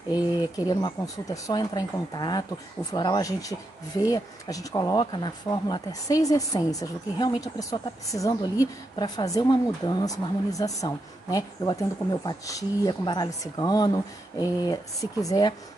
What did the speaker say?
Querendo uma consulta, é só entrar em contato. O floral a gente vê, a gente coloca na fórmula até 6 essências, do que realmente a pessoa está precisando ali para fazer uma mudança, uma harmonização, né? Eu atendo com homeopatia, com baralho cigano, se quiser.